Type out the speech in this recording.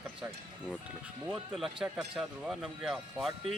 ಖರ್ಚಾಗುತ್ತೆ. 30 ಲಕ್ಷ. 30 ಲಕ್ಷ ಖರ್ಚಾದ್ರೂ ನಮಗೆ 40.